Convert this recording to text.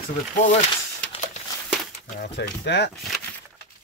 With bullets. I'll take that.